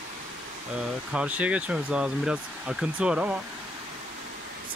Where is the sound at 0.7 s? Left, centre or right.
Centre.